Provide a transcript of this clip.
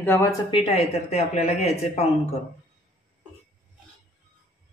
गव्हाचं पीठ आहे तर ते आपल्याला घ्यायचं आहे 0.75 कप.